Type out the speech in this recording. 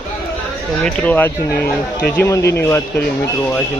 તો મિત્રો, આજની તેજી મંદીની વાત કરીએ મિત્રો, આજના.